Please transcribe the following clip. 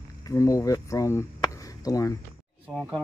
Remove it from the line. So I'm kind